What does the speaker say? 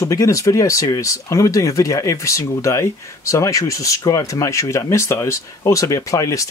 Beginners video series. I'm going to be doing a video every single day, so make sure you subscribe to make sure you don't miss those. Also be a playlist.